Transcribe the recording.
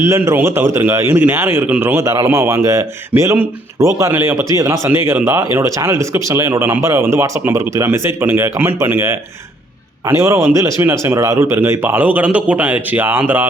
இல்லைன்றவங்க தவிர்த்துருங்க. எனக்கு நேரம் இருக்குன்றவங்க தாராளமாக வாங்க. மேலும் ரோப்கார் நிலையம் பற்றி எதனா சந்தேகம் இருந்தால் என்னோட சேனல் டிஸ்கிரிப்ஷனில் என்னோட நம்பரை வந்து வாட்ஸ்அப் நம்பர் கொடுத்துக்கிறேன். மெசேஜ் பண்ணுங்கள், கமெண்ட் பண்ணுங்கள். அனைவரும் வந்து லட்சுமி நரசிம்மரோட அருள் பெறுங்க. இப்போ அளவு கடந்த கூட்டம் ஆயிடுச்சு. ஆந்திரா,